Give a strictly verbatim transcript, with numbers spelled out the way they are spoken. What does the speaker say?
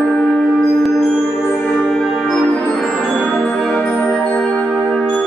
(no speech)